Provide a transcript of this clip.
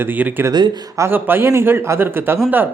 இருக்கிறது. ஆக பயணிகள் அதற்கு தகுந்தாற்.